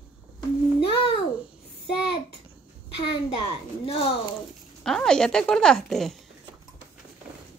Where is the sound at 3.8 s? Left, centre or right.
Left.